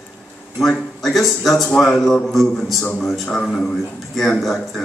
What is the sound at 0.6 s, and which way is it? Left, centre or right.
A man's voice, centre.